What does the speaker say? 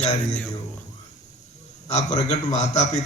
આચાર્ય દેવો. આ પ્રગટ માતા પિતા.